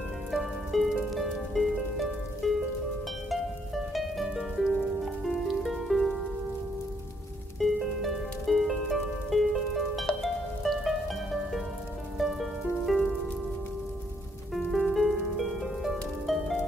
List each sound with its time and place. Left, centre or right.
0.3 s music: centre
7.5 s music: centre
14.5 s music: centre